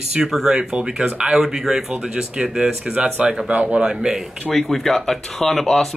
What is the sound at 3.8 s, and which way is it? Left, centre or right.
Speech, centre.